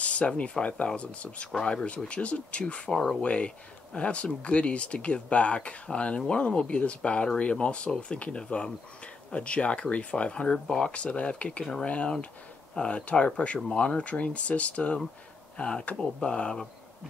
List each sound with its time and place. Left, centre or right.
0.0 s a sound: left
0.4 s speech: left
2.9 s speech: centre
3.3 s speech: left